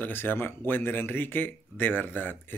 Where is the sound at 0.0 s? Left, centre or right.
Left.